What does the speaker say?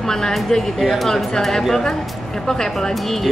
Mana aja gitu ya. Kalau misalnya Apple kan Apple ke Apple lagi gitu.